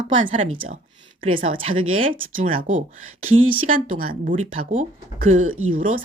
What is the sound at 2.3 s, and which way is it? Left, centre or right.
Speech, right.